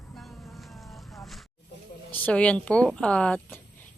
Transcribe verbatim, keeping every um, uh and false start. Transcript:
So yan po at.